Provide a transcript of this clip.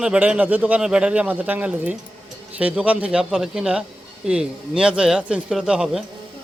Battery না, যে দোকানের ব্যাটারি আমাদের টাঙ্গাইলেরই, সেই দোকান থেকে আপনারা কিনা নিয়ে যায় চেঞ্জ করে দেওয়া হবে।